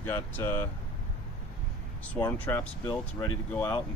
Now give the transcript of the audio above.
Got swarm traps built, ready to go out and